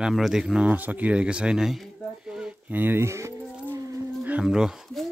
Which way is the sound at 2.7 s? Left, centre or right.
Right.